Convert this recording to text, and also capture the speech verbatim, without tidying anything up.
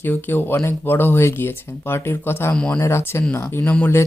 কেউ কেউ অনেক বড় হয়ে গিয়েছেন, পার্টির কথা মনে রাখছেন না। তৃণমূলের।